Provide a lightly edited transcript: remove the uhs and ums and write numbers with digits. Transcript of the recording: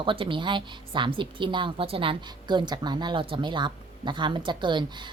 ก็จะมีให้ 30 ที่นั่ง เพราะฉะนั้นเกินจากนั้นนะเราจะไม่รับนะคะ มันจะเกิน